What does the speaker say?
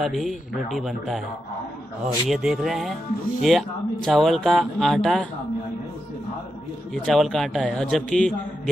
भी रोटी बनता है। और ये देख रहे हैं, ये चावल का आटा, ये चावल का आटा है। और जबकि।